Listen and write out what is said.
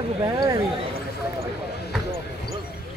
Bene.